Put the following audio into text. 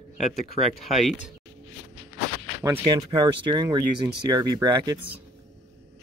at the correct height. Once again, for power steering, we're using CRV brackets.